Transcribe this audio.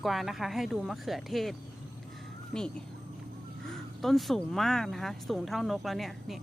กวานะคะ ให้ดูมะเขือเทศ นี่ ต้นสูงมากนะคะ สูงเท่านกแล้วเนี่ยนี่